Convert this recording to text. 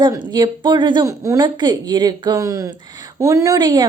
எப்பொழுதும் உனக்கு இருக்கும். உன்னுடைய.